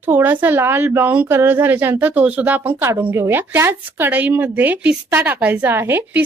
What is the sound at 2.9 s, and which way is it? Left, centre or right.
Speech, right.